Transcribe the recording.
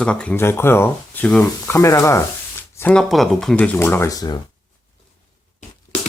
가 굉장히 커요. 지금 카메라가 생각보다 높은 데 지금 올라가 있어요.